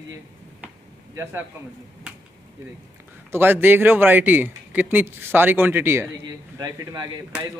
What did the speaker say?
जैसा आपका मर्जी। ये देखिए। तो गाइस देख रहे हो वैरायटी कितनी सारी क्वांटिटी है। देखिए ड्राई फिट में आ गए, प्राइस।